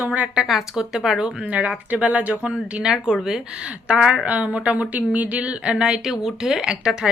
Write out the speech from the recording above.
তোমরা একটা কাজ করতে পারো, রাত্রেবেলা যখন ডিনার করবে তার মোটামুটি মিডিল নাইটে উঠে একটা।